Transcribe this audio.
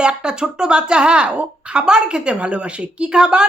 একটা ছোট্ট বাচ্চা, হ্যাঁ, ও খাবার খেতে ভালোবাসে। কি খাবার?